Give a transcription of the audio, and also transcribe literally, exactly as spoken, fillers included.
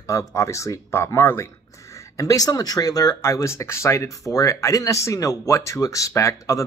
Of obviously Bob Marley. And based on the trailer, I was excited for it. I didn't necessarily know what to expect other